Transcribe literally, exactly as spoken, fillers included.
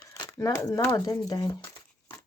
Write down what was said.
На, на один день.